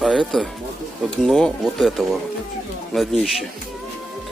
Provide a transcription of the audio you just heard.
А это дно вот этого на днище.